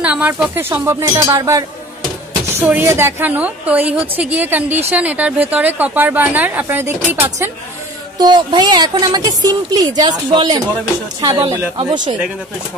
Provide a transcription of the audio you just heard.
আমার পক্ষে সম্ভব না এটা বারবার সরিয়ে দেখানো। তো এই হচ্ছে গিয়ে কন্ডিশন, এটার ভেতরে কপার বার্নার আপনারা দেখতেই পাচ্ছেন। তো ভাইয়া এখন আমাকে সিম্পলি জাস্ট বলেন। হ্যাঁ বলেন, অবশ্যই। এটা কিন্তু আপনি।